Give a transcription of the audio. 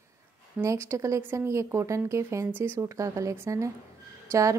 Next collection ये cotton के fancy suit का कलेक्शन है। 4।